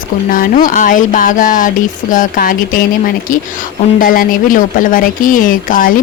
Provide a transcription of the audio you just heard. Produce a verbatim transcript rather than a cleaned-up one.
వేసుకున్నాను. ఆయిల్ బాగా డీప్గా కాగితేనే మనకి ఉండలు అనేవి లోపల వరకు కాలి.